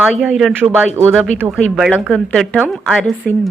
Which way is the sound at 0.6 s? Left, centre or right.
Right.